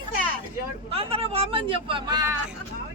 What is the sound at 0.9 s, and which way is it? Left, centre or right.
Speech, right.